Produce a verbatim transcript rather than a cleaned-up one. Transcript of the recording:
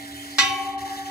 (no speech)